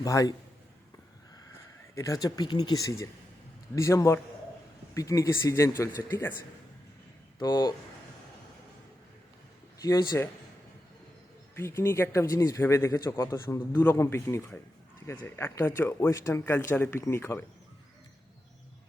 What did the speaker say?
ভাই, এটা হচ্ছে পিকনিকের সিজন, ডিসেম্বর পিকনিকের সিজন চলছে, ঠিক আছে? তো কী হয়েছে, পিকনিক একটা জিনিস ভেবে দেখেছো কত সুন্দর, দু রকম পিকনিক হয়, ঠিক আছে? একটা হচ্ছে ওয়েস্টার্ন কালচারে পিকনিক হবে।